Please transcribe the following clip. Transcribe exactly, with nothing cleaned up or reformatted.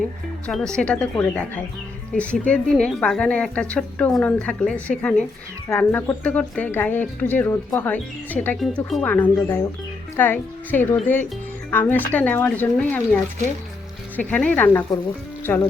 চলো সেটাতে করে দেখাই। এই শীতের দিনে বাগানে একটা ছোট্ট উনুন থাকলে সেখানে রান্না করতে করতে গায়ে একটু যে রোদ হয়, সেটা কিন্তু খুব আনন্দদায়ক। তাই সেই রোদের আমেজটা নেওয়ার জন্যই আমি আজকে সেখানেই রান্না করব। চলো।